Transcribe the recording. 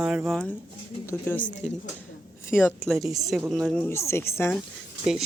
Var. Bunu da göstereyim. Fiyatları ise bunların 185.